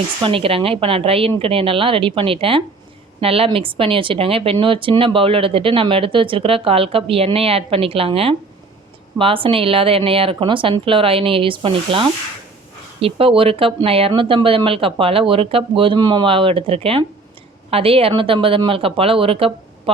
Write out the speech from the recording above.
Mix பண்ணிக்கிறாங்க. இப்போ நான் ட்ரை இன்க்ரீடியன்ட் எல்லாம் ரெடி பண்ணிட்டேன். நல்லா மிக்ஸ் பண்ணி வச்சுட்டேங்க. இப்போ இன்னொரு சின்ன பவுல் எடுத்துகிட்டு நம்ம எடுத்து வச்சுருக்கிற 1/4 கப் எண்ணெயை ஆட் பண்ணிக்கலாங்க. வாசனை இல்லாத எண்ணெயாக இருக்கணும். சன்ஃப்ளவர் ஆயில் நீங்கள் யூஸ் பண்ணிக்கலாம். இப்போ 1 கப் நான் 250 ml கப்பால் 1 கப் கோதுமை மாவு எடுத்திருக்கேன். அதே 250 ml கப்பால் 1 கப்.